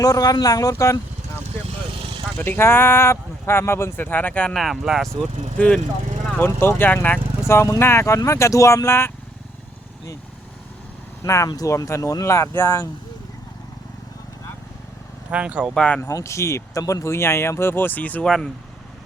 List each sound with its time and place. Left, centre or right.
0.0 s speech: left
2.4 s speech: left
4.4 s speech: centre
5.5 s speech: centre
6.4 s speech: left
7.4 s speech: left
11.2 s speech: left
15.3 s speech: centre
15.7 s speech: centre
16.1 s speech: left
18.3 s speech: centre